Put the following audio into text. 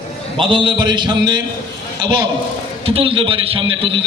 বাদলদের বাড়ির সামনে এবং টুটুলদের বাড়ির সামনে, টুটুলদের।